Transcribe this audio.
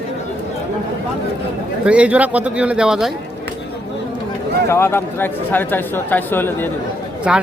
তো এই জোড়া কত কি হলে দেওয়া যায়? চাওয়া দাম রাখছি 450, 400 হলে দিয়ে দেবো। চার।